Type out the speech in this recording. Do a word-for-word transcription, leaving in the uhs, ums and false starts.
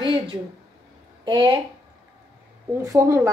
Vídeo é um formulário.